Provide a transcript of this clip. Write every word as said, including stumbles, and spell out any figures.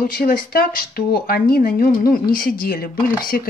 Получилось так, что они на нем, ну, не сидели, были все.